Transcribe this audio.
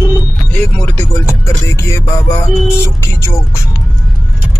एक मूर्ति गोल चक्कर देखिए, बाबा सुखी चौक।